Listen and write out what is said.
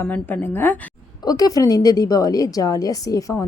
Comment பண்ணுங்கள். Okay friend, இந்த தீபாவளியை ஜாலியாக சேஃபாக.